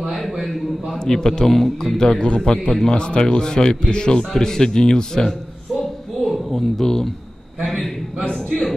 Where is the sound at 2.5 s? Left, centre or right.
Left.